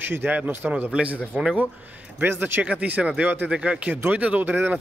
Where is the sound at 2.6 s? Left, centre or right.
Right.